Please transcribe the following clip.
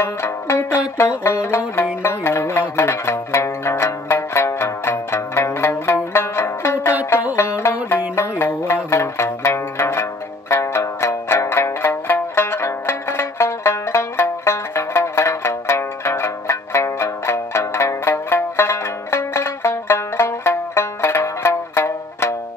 歌と踊りの夜は更けろ。歌と踊りの歌と踊りの夜は更けろ。